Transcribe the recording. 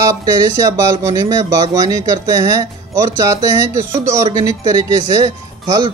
आप टेरेस या बालकनी में बागवानी करते हैं और चाहते हैं कि शुद्ध ऑर्गेनिक तरीके से फल